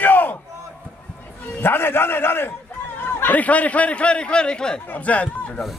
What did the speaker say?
Jo! Dane, Dane, Dane! Rychle, rychle, rychle, rychle, rychle. Dobře, dobře, Dane.